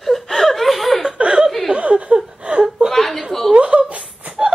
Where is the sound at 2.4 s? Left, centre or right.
Right.